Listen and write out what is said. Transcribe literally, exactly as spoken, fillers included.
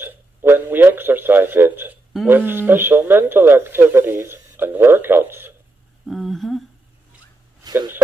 When we exercise it with special mental activities and workouts. Mm-hmm.